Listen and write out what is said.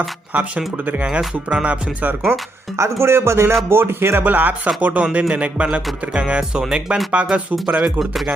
Option கொடுத்துருக்காங்க. சூப்பரான ஆப்ஷன்ஸாக இருக்கும். அது கூடவே பார்த்தீங்கன்னா boat hearable app சப்போர்ட்டும் வந்து இந்த நெக் பேண்டில் கொடுத்துருக்காங்க. So neck band பார்க்க சூப்பராகவே கொடுத்துருக்காங்க.